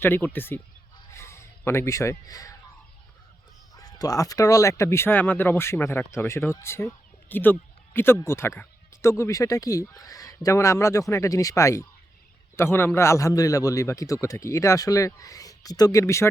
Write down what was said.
Study করতেছি অনেক বিষয়ে। তো আফটার অল একটা বিষয় আমাদের অবশ্যই মাথায় রাখতে হবে, সেটা হচ্ছে কৃতজ্ঞ থাকা। কৃতজ্ঞ বিষয়টা কি? যেমন আমরা যখন একটা জিনিস পাই তখন আমরা আলহামদুলিল্লাহ বলি বা কৃতজ্ঞ থাকি। এটা আসলে কৃতজ্ঞের বিষয়।